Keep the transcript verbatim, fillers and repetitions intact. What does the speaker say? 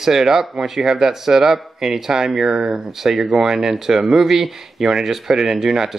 Set it up. Once you have that set up, anytime you're, say you're going into a movie, you wanna just put it in Do Not